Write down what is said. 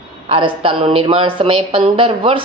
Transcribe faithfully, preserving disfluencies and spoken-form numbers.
આ રસ્તાનું નિર્માણ સમયે પંદર વર્ષ.